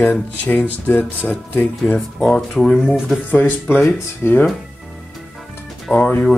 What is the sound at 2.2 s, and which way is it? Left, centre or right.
Speech, centre.